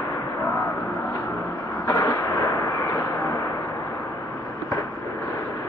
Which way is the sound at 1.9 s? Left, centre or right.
Left.